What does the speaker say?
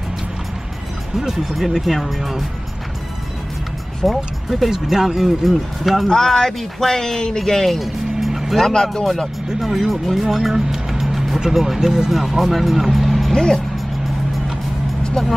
You just be forgetting the camera be on. So? Your face be down in down. I be playing the game. I'm not doing nothing. They know when you on here, what you're doing. They just know. Automatically know. Yeah. There's nothing.